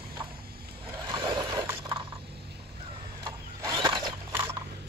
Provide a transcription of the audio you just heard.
(no speech)